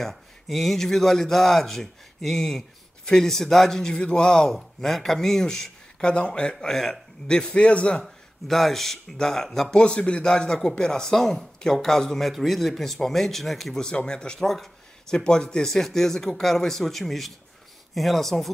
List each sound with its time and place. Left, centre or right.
0.0 s speech: centre; by 8.0 s left
8.5 s speech: centre
13.8 s speech: centre
14.4 s speech: centre